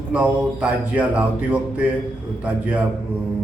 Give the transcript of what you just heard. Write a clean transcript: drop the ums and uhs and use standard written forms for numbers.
સૂચનાઓ તાજિયા લાવતી વખતે, તાજિયા.